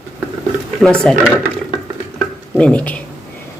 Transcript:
ಮಸಾಲೆ ಮೆನಿಕೆ.